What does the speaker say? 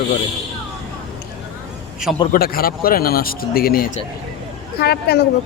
করে? সম্পর্কটা খারাপ করে না নষ্টের দিকে নিয়ে যায়? খারাপ কেন করবো?